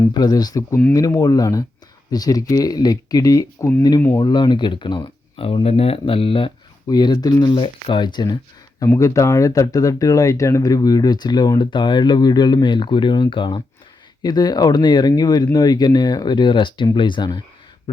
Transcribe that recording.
പ്രദേശത്ത് കുന്നിന് മുകളിലാണ്. ഇത് ശരിക്ക് ലക്കിടി കുന്നിന് മുകളിലാണ് കിടക്കുന്നത്. അതുകൊണ്ട് തന്നെ നല്ല ഉയരത്തിൽ നിന്നുള്ള കാഴ്ചയാണ്. നമുക്ക് താഴെ തട്ട് തട്ടുകളായിട്ടാണ് ഇവർ വീട് വെച്ചിട്ടുള്ളത്. അതുകൊണ്ട് താഴെയുള്ള വീടുകളുടെ മേൽക്കൂരകളും കാണാം. ഇത് അവിടുന്ന് ഇറങ്ങി വരുന്ന വഴിക്ക് തന്നെ ഒരു റെസ്റ്റിംഗ് പ്ലേസാണ്.